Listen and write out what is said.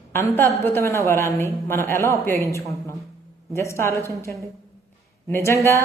అంత అద్భుతమైన వరాన్ని మనం ఎలా ఉపయోగించుకుంటున్నాం? జస్ట్ ఆలోచించండి. నిజంగా.